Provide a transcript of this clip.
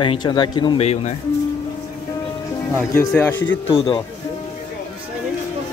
A gente andar aqui no meio, né? Aqui você acha de tudo, ó.